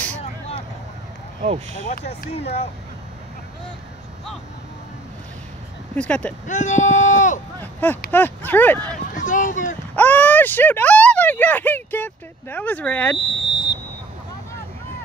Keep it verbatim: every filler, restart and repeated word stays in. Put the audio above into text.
Oh, hey, watch that seam route. Who's got that? Middle! Uh, uh, through it. It's over. Oh, shoot. Oh, my God. He kept it. That was rad.